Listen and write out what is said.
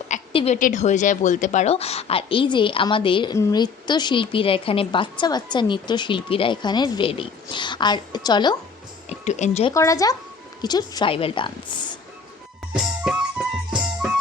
Activated হয়ে যায় বলতে পারো। আর এই যে আমাদের নৃত্যশিল্পীরা এখানে, বাচ্চা বাচ্চা নৃত্যশিল্পীরা এখানে রেডি। আর চলো একটু এনজয় করা যাক কিছু ট্রাইবাল ডান্স।